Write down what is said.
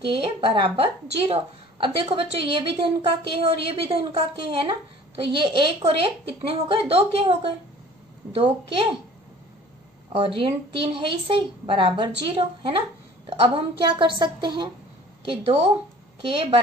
के बराबर 0। अब देखो बच्चों, ये भी धन का के है और ये भी धन का के है ना, तो ये 1 और 1 कितने हो गए, 2 के हो गए, 2 के और ऋण 3 है ही सही, बराबर 0 है ना। तो अब हम क्या कर सकते हैं कि 2 के।